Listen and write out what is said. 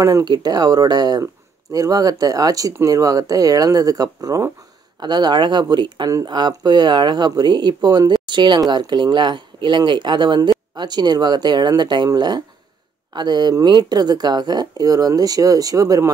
கிட்ட அவரோட நிர்வாகத்தை, ஆட்சி நிர்வாகத்தை இழந்ததுக்கப்புறம், அதாவது அழகாபுரி, அப்போ அழகாபுரி, இப்போ வந்து ஸ்ரீலங்கா இருக்கு இல்லைங்களா, இலங்கை, அதை வந்து ஆட்சி நிர்வாகத்தை இழந்த டைமில் அதை மீட்டுறதுக்காக இவர் வந்து சிவபெருமான்.